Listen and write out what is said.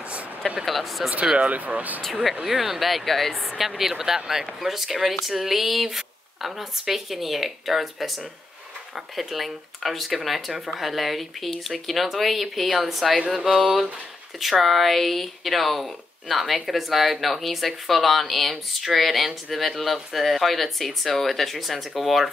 Typical us, doesn't it? It's too early for us. Too early. We were in bed, guys. Can't be dealing with that now. We're just getting ready to leave. I'm not speaking to you. Darren's pissing. Or piddling. I was just giving out to him for how loud he pees. Like, you know the way you pee on the side of the bowl to try, you know, not make it as loud. No, he's like full on aimed straight into the middle of the toilet seat, so it literally sounds like a water.